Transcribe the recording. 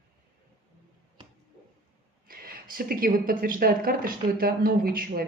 Все-таки вот подтверждают карты, что это новый человек.